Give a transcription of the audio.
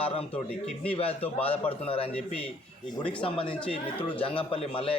కారణంతో కిడ్నీ వ్యాధితో బాధపడుతున్నారని చెప్పి ఈ గుడికి సంబంధించి మిత్రుడు జంగంపల్లి మల్లయ్య.